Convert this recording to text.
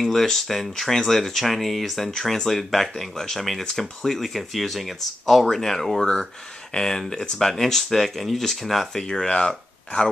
English, then translated to Chinese, then translated back to English. I mean, it's completely confusing. It's all written out of order, and it's about an inch thick, and you just cannot figure it out how to